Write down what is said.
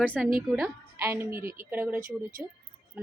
అన్నీ కూడా. అండ్ మీరు ఇక్కడ కూడా చూడొచ్చు.